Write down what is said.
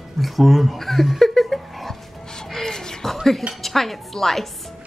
Giant slice.